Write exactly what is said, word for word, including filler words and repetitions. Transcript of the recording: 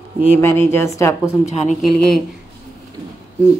ये मैंने जस्ट आपको समझाने के लिए।